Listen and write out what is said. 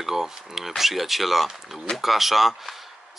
Przyjaciela Łukasza.